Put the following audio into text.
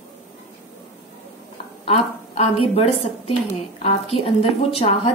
आप आगे बढ़ सकते हैं, आपके अंदर वो चाहत।